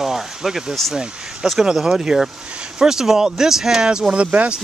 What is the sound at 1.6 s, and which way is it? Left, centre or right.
Speech, centre.